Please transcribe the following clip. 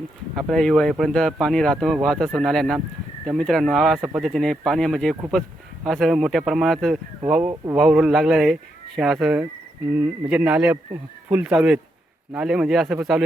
आपल्या हिवाळीपर्यंत पाणी राहतो, वाहत असतो नाल्यांना. तर मित्रांनो, अशा पद्धतीने पाणी म्हणजे खूपच असं मोठ्या प्रमाणात वाहू लागलं आहे. असं म्हणजे नाले फुल चालू आहेत, नाले म्हणजे असं चालू.